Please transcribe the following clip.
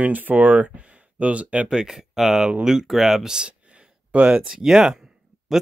For those epic loot grabs. But yeah, let's